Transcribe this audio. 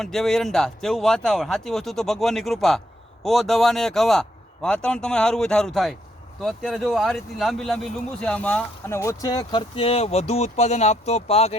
જેવે એરંડા, જેવું વાતાવરણ. સાચી વસ્તુ તો ભગવાનની કૃપા, ઓ દવાને એક હવા. વાતાવરણ તમારે સારું હોય, સારું થાય. તો અત્યારે જો આ રીતની લાંબી લાંબી લીંબુ છે આમાં, અને ઓછે ખર્ચે વધુ ઉત્પાદન આપતો પાક.